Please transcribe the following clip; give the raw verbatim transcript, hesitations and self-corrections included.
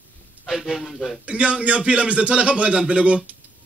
Ayibonga njani? Ngiya- Ngiyaphila Mister Thwala, kuhamba kanjani vele ko?